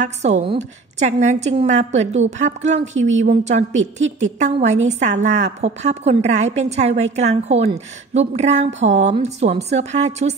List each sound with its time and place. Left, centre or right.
0.0 s a woman's voice: right